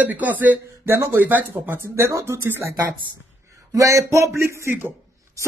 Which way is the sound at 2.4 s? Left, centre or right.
Right.